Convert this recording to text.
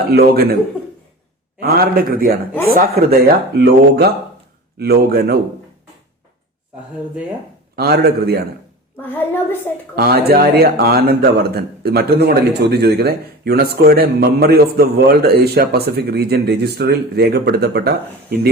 ലോകനവും ആരുടെ കൃതിയാണ്? സഹൃദയ ലോക ലോകനവും സഹൃദയ ആരുടെ കൃതിയാണ്? മഹലനോബിസ്. ആചാര്യ ആനന്ദവർദ്ധൻ. ഇത് മറ്റൊന്നും കൂടെ ചോദ്യം ചോദിക്കുന്നത്, യുനെസ്കോയുടെ Memory of the World Asia Pacific Region രജിസ്റ്ററിൽ രേഖപ്പെടുത്തപ്പെട്ട ഇന്ത്യ.